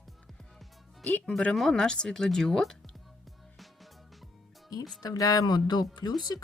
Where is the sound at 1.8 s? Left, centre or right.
Left.